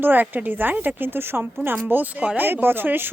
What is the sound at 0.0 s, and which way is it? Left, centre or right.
Speech, right.